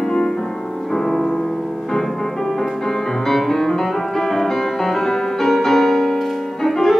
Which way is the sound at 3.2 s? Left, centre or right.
Centre.